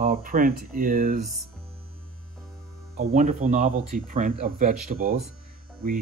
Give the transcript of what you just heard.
Print is a wonderful novelty print of vegetables. We